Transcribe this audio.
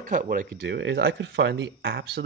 What I could do is I could find the absolute